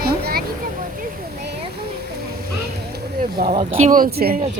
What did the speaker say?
গাড়িতে বসে শুনে। কি বলছে?